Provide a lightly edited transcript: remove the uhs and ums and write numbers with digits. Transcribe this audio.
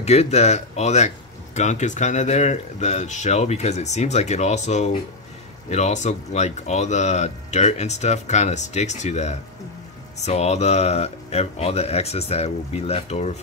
Good that all that gunk is kind of there, the shell, because it seems like it also like all the dirt and stuff kind of sticks to that. So all the excess that will be left over.